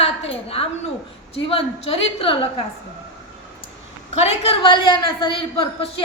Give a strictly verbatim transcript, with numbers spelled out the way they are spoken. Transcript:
હાથે રામનું જીવન ચરિત્ર લખાશે. ખરેખર વાલિયાના શરીર પર.